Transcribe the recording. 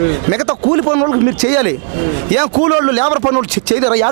మిగతా కూలి పనులు వాళ్ళకి మీరు చేయాలి. ఏం కూలోళ్ళు లేబర్ పనులు చేయలేరా?